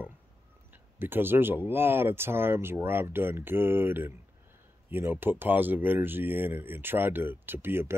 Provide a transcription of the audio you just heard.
Because there's a lot of times where I've done good and, you know, put positive energy in and tried to be a better.